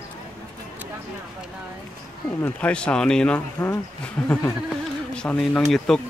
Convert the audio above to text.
ໂອ້ ແມ່ນໃຜສາວນີ້ເນາະ ຮະ ສາວນີ້ນັ່ງຢູ່ຕຸກ.